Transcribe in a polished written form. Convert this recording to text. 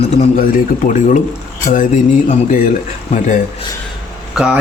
എന്നിട്ട് നമുക്കതിലേക്ക് പൊടികളും, അതായത് ഇനി നമുക്ക് മറ്റേ.